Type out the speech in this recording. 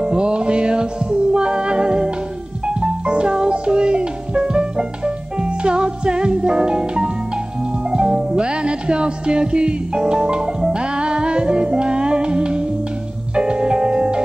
On your smile, so sweet, so tender. When at first your kiss, I decline.